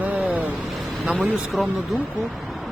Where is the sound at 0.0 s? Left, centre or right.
Right.